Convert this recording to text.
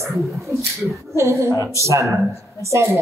Sarap sana. Sana.